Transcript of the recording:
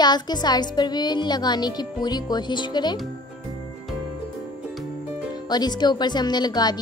प्याज के साइड्स पर भी लगाने की पूरी कोशिश करें। और इसके ऊपर से हमने लगा दी।